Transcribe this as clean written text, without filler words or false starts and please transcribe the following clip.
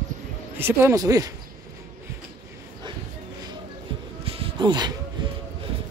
Y sí podemos subir. Vamos a.